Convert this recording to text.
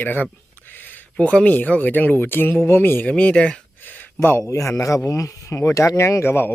นะครับ ผู้เขามีเขาก็จังรู้จริงผู้บ่มีก็มีแต่ เบ้าอยู่หันนะครับ ผมบ่จักหยังก็เบ้า